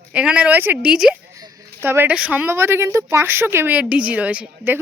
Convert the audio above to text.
এখানে রয়েছে ডিজে, তবে এটা সম্ভবত কিন্তু 500 কেবি এর ডিজি রয়েছে। দেখুন।